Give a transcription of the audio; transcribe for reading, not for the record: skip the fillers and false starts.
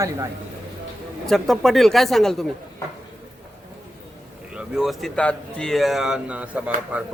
झालेला आहे. जगताप पाटील, काय सांगाल तुम्ही? व्यवस्थित आजची सभा पार.